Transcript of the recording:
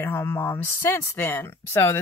At-home mom since then. So the